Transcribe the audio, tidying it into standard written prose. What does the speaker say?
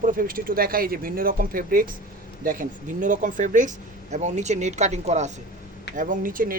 পুরো ফেব্রিক্সটি একটু দেখাই, এই যে ভিন্ন রকম ফেব্রিক্স দেখেন, ভিন্ন রকম ফেব্রিক্স এবং নিচে নেট কাটিং করা আছে এবং নিচে নেট।